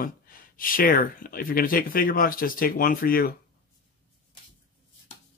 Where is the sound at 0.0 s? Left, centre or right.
Left.